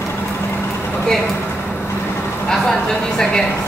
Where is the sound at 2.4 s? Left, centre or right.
Centre.